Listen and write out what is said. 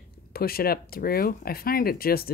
Push it up through. I find it just